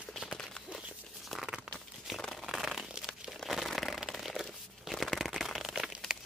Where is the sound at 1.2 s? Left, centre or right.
Centre.